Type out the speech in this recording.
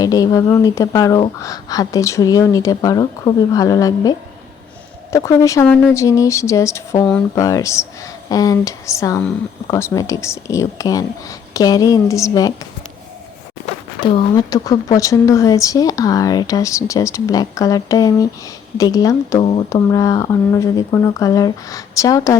এইভাবেও নিতে পারো, হাতে ঝুলিয়েও নিতে পারো, খুবই ভালো লাগবে। তো খুবই সামান্য জিনিস, just phone, purse and some cosmetics you can carry in this bag. তো আমার তো খুব পছন্দ হয়েছে। আর এটা জাস্ট ব্ল্যাক কালারটাই আমি দেখলাম। তো তোমরা অন্য যদি কোনো কালার চাও তাহলে।